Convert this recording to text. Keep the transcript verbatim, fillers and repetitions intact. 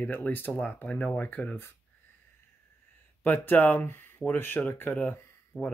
At least a lap. I know I could have. But um, woulda, shoulda, coulda, whatever.